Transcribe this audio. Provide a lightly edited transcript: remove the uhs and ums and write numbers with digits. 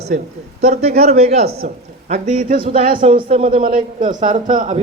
असेल तर ते घर वेगळं असतं. अगदी इथे सुद्धा ह्या संस्थेमध्ये मला एक सार्थ.